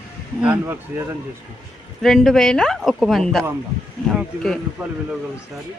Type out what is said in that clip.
Hand work ఏదైనా చేసుకోవచ్చు. 2100. 100. 5,000 రూపాయలు విలువ గల శారీ.